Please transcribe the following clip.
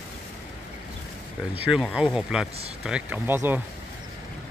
Ein schöner Raucherplatz direkt am Wasser.